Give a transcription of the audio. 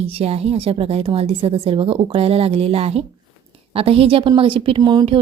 जे आहे अशा प्रकारे तुम्हाला दिसत असेल बघा, उकळायला लागलेलं आहे. आता हे जे आपण मगाशी पीठ मळून ठेवलं.